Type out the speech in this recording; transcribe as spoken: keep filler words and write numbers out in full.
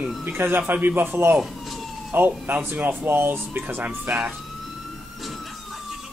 Because F I B Buffalo. Oh, bouncing off walls because I'm fat.